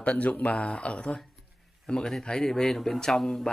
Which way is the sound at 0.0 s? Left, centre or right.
Left.